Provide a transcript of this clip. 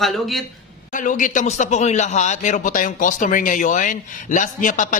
Kalugit, Kalugit, kamusta po kayong lahat? Meron po tayong customer ngayon. Last niya pa.